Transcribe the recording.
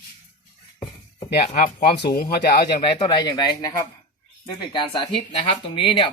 เนี่ยครับความสูงเขาจะเอาอย่างไรต้นใดอย่างไรนะครับ นี่เป็นการสาธิตนะครับ ตรงนี้เนี่ย